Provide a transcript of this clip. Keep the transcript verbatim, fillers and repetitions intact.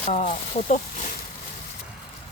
Photo.